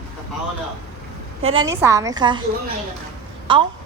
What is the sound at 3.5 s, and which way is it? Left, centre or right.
Speech, centre.